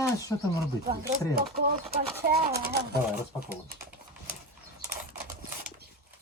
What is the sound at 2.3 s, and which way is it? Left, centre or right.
Speech, right.